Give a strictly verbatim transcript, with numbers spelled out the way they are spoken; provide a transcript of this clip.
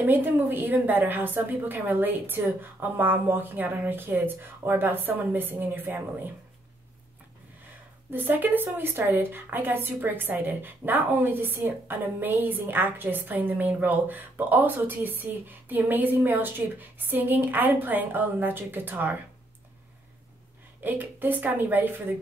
It made the movie even better how some people can relate to a mom walking out on her kids or about someone missing in your family. The second this movie started, I got super excited, not only to see an amazing actress playing the main role, but also to see the amazing Meryl Streep singing and playing an electric guitar. It, this got me ready for the